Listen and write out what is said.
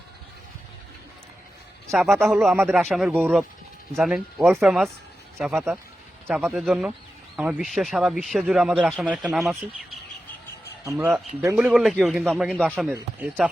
চা পাতা হলো আমাদের আসামের গৌরব, জানেন, অল ফেমাস চা পাতা। চা পাতার জন্য আমার বিশ্বে, সারা বিশ্বে জুড়ে আমাদের আসামের একটা নাম আছে। আমরা বেঙ্গলি বললে কি হবে, কিন্তু আমরা কিন্তু আসামের। এই চা।